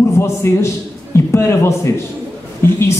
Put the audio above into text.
Por vocês e para vocês. E